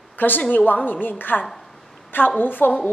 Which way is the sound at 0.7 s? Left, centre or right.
Left.